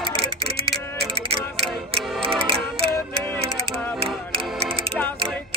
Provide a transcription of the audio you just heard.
Atirei uma azeitona e à menina da varanda. E a azeitona.